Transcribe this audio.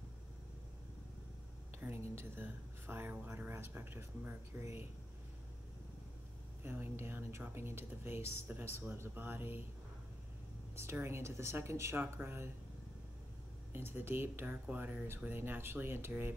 Turning into the fire water aspect of Mercury, going down and dropping into the vase, the vessel of the body, stirring into the second chakra, into the deep dark waters where they naturally enter.